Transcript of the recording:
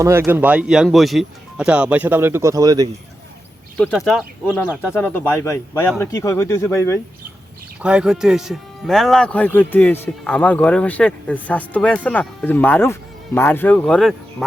মনে হয় একজন ভাই ইয়াং বয়সী। আচ্ছা, ভাইয়ের সাথে আমরা একটু কথা বলে দেখি। তো চাচা, ও না না চাচা না তো ভাই, ভাই ভাই আপনার কি ক্ষয়ক্ষতি হয়েছে ভাই? ভাই ক্ষয়ক্ষতি হয়েছে, মেলা ক্ষয়ক্ষতি হয়েছে। আমার ঘরের পাশে স্বাস্থ্য ভাই আছে না, ওই যে মারুফ, মারুফের ঘরের।